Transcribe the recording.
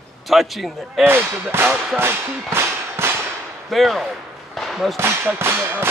Touching the edge of the outside teepee. Barrel must be touching the outside.